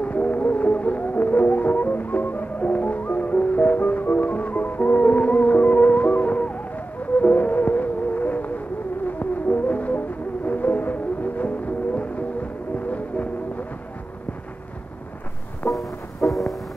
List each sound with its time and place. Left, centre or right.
0.0 s music: left
15.7 s music: left
16.3 s music: centre